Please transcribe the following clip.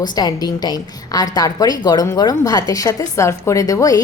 Standing time. আর তারপরেই গরম গরম ভাতের সাথে সার্ভ করে দেবো এই।